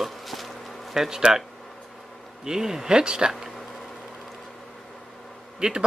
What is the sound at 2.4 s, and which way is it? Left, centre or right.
Speech, centre.